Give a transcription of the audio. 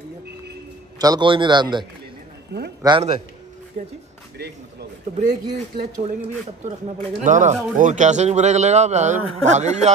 चल कोई नहीं, रहने दे, रहने दे। क्या चीज? ब्रेक मतलब तो ब्रेक ये क्लच छोड़ेंगे भी तब तो रखना पड़ेगा ना। ना ना, और कैसे नहीं ब्रेक लेगा, भागेगी।